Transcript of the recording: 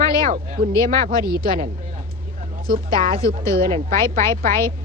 มาแล้ว คุณเด้มาพอดีตัวนั้น ซุปตาซุปเตอนั่น ไปไปไป